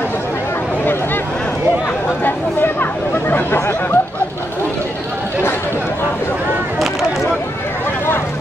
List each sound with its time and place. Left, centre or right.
2.2 s chatter: left